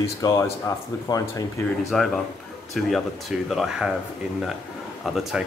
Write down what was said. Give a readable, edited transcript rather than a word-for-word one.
These guys, after the quarantine period is over, to the other two that I have in that other tank.